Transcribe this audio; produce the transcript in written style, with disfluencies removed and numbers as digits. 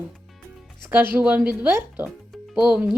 Скажу вам відверто, повні.